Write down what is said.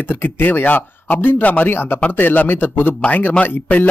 தேவையா அப்படின்ற மாதிரி அந்த படத்தை எல்லாமே தற்போது பயங்கரமா இப்ப இல்ல.